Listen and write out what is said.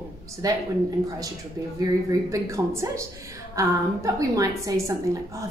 So that one in Christchurch would be a very, very big concert. But we might say something like, oh,